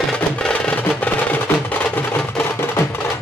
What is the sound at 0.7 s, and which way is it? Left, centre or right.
Music, centre.